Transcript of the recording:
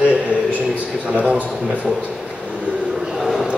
Je m'excuse à l'avance pour mes fautes.